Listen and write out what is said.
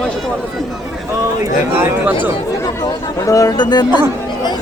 দেখতে পাচ্ছ? ওটা নেন।